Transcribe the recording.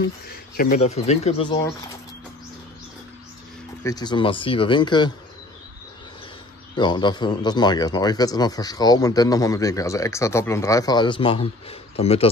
Ich habe mir dafür Winkel besorgt. Richtig so massive Winkel. Ja, und dafür, das mache ich erstmal. Aber ich werde es erstmal verschrauben und dann nochmal mit Winkel. Also extra doppelt und dreifach alles machen, damit das